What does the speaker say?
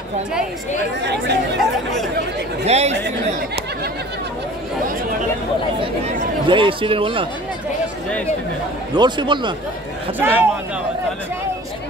जय जय east Indian बोल ना, जोर से बोल ना.